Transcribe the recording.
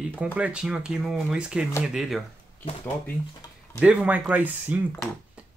E completinho aqui no esqueminha dele, ó. Que top, hein? Devil May Cry 5.